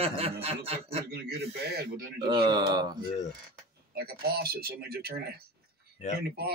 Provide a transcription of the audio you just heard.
And it looks like we was going to get it bad, but then it just shut off. Yeah. Like a faucet, somebody just turned the faucet.